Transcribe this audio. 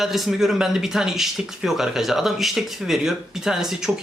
Adresimi görün, bende bir tane iş teklifi yok arkadaşlar. Adam iş teklifi veriyor. Bir tanesi çok